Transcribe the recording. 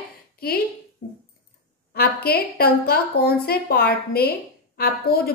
कि आपके टंग का कौन से पार्ट में आपको जो।